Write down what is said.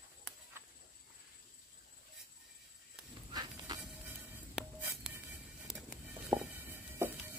(no speech)